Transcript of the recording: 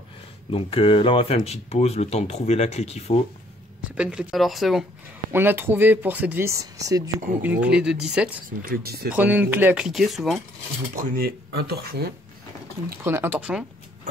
Donc là, on va faire une petite pause, le temps de trouver la clé qu'il faut. C'est pas une clé. Alors c'est bon. On a trouvé pour cette vis, c'est du coup une clé de 17. C'est une clé de 17. Prenez une clé à cliquer souvent. Vous prenez un torchon. Vous prenez un torchon.